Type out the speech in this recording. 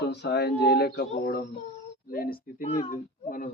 సాయం చేయలేకపోవడం లేని స్థితిని మనం.